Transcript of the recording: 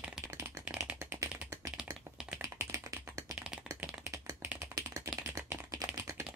(no speech)